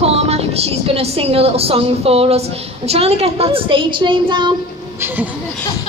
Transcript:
Cormack, she's going to sing a little song for us. I'm trying to get that stage name down.